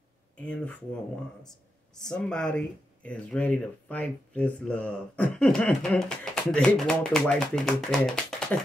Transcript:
And the Four of Wands. Somebody is ready to fight for this love. They want the white picket fence.